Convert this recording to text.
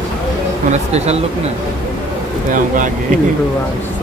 আমরা স্পেশাল লোক না, তাই আমাকে আগে।